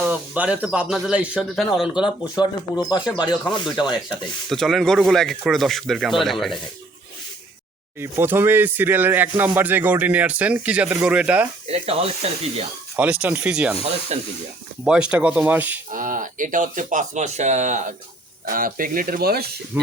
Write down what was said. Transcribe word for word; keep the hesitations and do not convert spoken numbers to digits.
বাড়ি হচ্ছে পাবনা জেলা ঈশ্বরদী থানা অরণকোলা পশুহাটের পূর্ব পাশে, বাড়ি ও খামার দুইটা আমার একসাথে। তো চলেন গরুগুলো এক এক করে দর্শকদেরকে আমরা দেখাই। চলেন আমরা দেখাই। এই প্রথমেই সিরিয়ালের এক নাম্বার যে গরুটি নিয়ে আসছেন, কি জাতের গরু এটা? এটা একটা হলস্টাইন ফিজিয়া। Holstein Friesian. হলস্টাইন ফিজিয়া। বয়সটা কত মাস? এটা হচ্ছে পাঁচ মাস প্রেগনেন্টের বয়স।